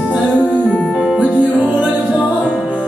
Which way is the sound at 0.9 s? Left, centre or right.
Centre.